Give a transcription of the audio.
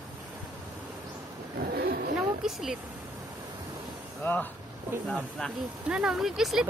Nawa pislit. Oh, na. Di. Na, may pislit.